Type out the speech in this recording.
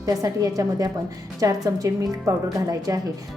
त्यासाठी याच्यामध्ये आपण 4 चमचे मिल्क पावडर घालायचे आहे.